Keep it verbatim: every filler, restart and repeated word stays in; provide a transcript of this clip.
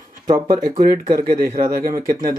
Proper accurate करके देख रहा था कि मैं कितने।